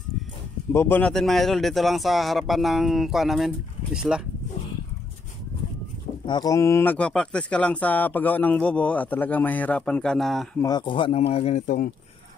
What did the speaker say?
Bobo natin mga idol dito lang sa harapan ng kuha namin, isla. Kung nagpa-practice ka lang sa paggawa ng bobo, talagang mahirapan ka na makakuha ng mga ganitong.